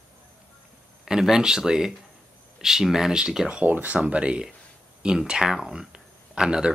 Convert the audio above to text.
And eventually, she managed to get a hold of somebody in town, another